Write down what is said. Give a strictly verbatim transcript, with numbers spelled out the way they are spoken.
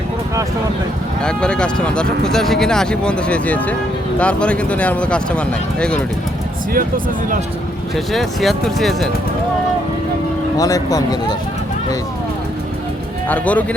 কোনো কাস্টমার নাই। একবারে কাস্টমার। দর্শক, পঁচাশি কিনা আশি পর্যন্ত সে চেয়েছে, তারপরে কিন্তু নেওয়ার মতো কাস্টমার নাই এই গরুটি। ছিয়াত্তর চাইছি লাস্ট। শেষে ছিয়াত্তর চেয়েছেন, অনেক কম কিন্তু দর্শক। এই আর গরু কিনা।